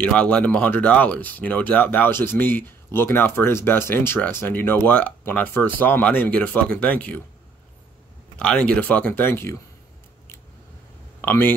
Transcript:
You know, I lent him $100. You know, that was just me looking out for his best interest. And you know what? When I first saw him, I didn't even get a fucking thank you. I didn't get a fucking thank you. I mean,